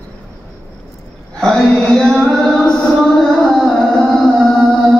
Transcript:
حي على الصلاة.